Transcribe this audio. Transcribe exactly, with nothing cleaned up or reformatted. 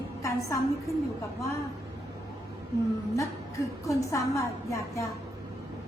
การซ้ำนี่ขึ้นอยู่กับว่า อืมนักคือคนซ้ำอ่ะอยากจะ